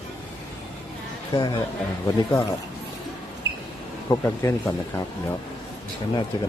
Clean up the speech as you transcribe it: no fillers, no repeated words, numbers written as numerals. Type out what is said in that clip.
แค่วันนี้ก็ พบกันแค่นี้ก่อนนะครับ เดี๋ยว ครั้งหน้าเจอกัน